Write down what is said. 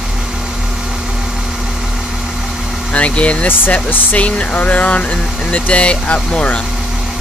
And again, this set was seen earlier on in the day at Mora.